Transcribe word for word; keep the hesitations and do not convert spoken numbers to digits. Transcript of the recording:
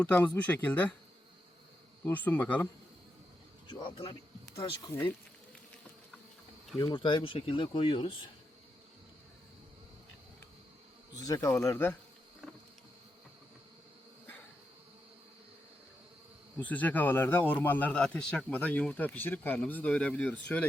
Yumurtamız bu şekilde. Dursun bakalım. Şu altına bir taş koyayım. Yumurtayı bu şekilde koyuyoruz. Bu sıcak havalarda bu sıcak havalarda ormanlarda ateş yakmadan yumurta pişirip karnımızı doyurabiliyoruz. Şöyle.